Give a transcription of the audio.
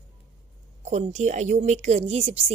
คนที่อายุไม่เกิน